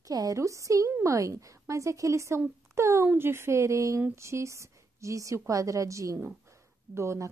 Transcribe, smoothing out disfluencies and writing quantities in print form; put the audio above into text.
Quero sim, mãe, mas é que eles são tão diferentes, disse o quadradinho. Dona